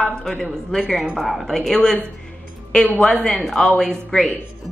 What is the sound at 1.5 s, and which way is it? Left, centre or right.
Speech, centre.